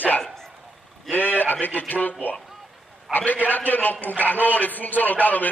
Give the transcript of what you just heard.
Ye ame ke dzro kpoa, ame ke la te nɔ ku ganɔ le fun sɔnɔ da lɔ me.